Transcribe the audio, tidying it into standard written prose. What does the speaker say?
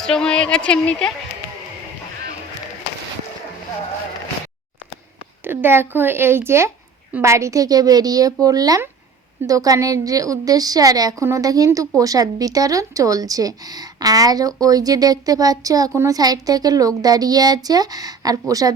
হয়ে গেছে এমনিতে। তো দেখো এই যে বাড়ি থেকে বেরিয়ে পড়লাম দোকানের উদ্দেশ্যে, আর এখনও কিন্তু প্রসাদ বিতরণ চলছে। আর ওই যে দেখতে পাচ্ছ এখনও সাইড থেকে লোক দাঁড়িয়ে আছে আর প্রসাদ।